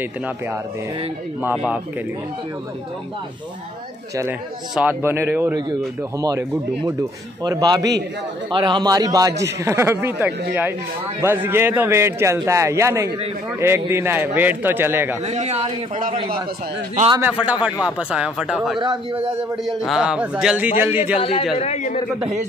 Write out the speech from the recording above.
इतना प्यार दे माँ बाप के लिए। चलें, साथ बने रहे। और हमारे गुड्डू मुड्डू और भाभी और हमारी बाजी अभी तक नहीं आई। बस ये तो वेट चलता है या नहीं, एक दिन आए वेट तो चलेगा। हाँ, मैं फटाफट वापस आया हूँ, फटाफट। प्रोग्राम की वजह से बड़ी जल्दी। हाँ, जल्दी जल्दी जल्दी जल्दी। ये मेरे को दहेज।